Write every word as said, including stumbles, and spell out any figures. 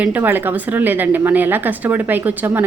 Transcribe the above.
ఏంటో వాళ్ళకి అవసరం లేదండి. మనం ఎలా కష్టపడి పైకి వచ్చామో.